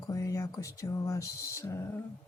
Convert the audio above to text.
Якої якості у вас.